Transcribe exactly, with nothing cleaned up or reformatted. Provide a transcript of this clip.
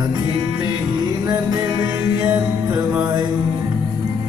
දකින්නේ හීන නෙමෙයි ඇත්තමයි.